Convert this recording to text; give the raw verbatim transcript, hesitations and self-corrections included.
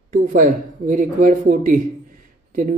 two five. We required forty. Then.